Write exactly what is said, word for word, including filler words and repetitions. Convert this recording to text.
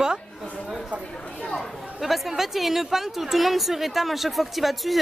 Quoi? Parce qu'en fait, il y a une pente où tout le monde se rétame à chaque fois que tu vas dessus.